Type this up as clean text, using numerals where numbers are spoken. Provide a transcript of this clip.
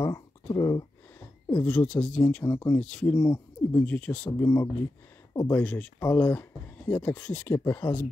Które wrzucę zdjęcia na koniec filmu i będziecie sobie mogli obejrzeć. Ale ja tak wszystkie pH.